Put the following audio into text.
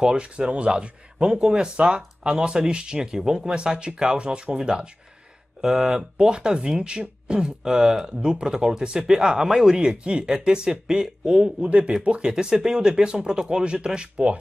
Que serão usados. Vamos começar a nossa listinha aqui. Vamos começar a ticar os nossos convidados. Porta 20 do protocolo TCP. Ah, a maioria aqui é TCP ou UDP. Por quê? TCP e UDP são protocolos de transporte.